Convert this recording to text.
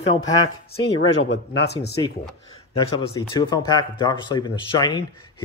Film pack, seen the original, but not seen the sequel. Next up is the 2 film pack of Doctor Sleep and The Shining.